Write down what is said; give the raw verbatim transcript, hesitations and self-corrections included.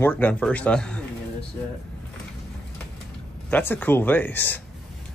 Work done first, huh? Any of this yet. That's a cool vase.